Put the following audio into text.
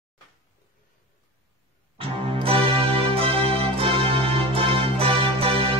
(no speech)